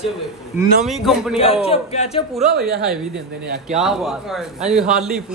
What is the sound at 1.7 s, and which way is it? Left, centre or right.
Speech, centre.